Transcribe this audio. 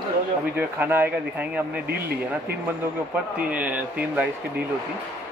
अभी जो है खाना आएगा दिखाएंगे। हमने डील ली है ना, 3 बंदों के ऊपर तीन राइस की डील होती है।